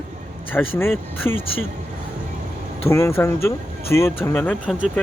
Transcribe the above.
자신의 트위치 동영상 중 주요 장면을 편집해.